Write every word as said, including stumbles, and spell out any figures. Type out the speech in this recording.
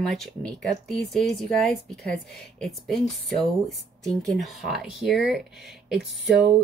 Much makeup these days, you guys, because it's been so stinking hot here. It's so